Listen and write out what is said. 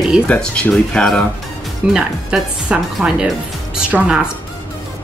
Is. That's chili powder. No, that's some kind of strong ass.